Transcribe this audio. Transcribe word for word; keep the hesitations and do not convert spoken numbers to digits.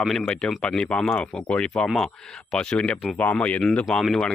ഫാമിനും പറ്റും. പന്നി ഫാമോ കോഴി ഫാമോ പശുവിന്റെ ഫാമോ എന്ത് ഫാമിന് വേണമെങ്കിലും.